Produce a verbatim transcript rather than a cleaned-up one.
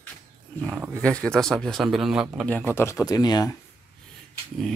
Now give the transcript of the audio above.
Nah, oke guys, kita bisa sambil ngelap-ngelap yang kotor seperti ini ya. Ini.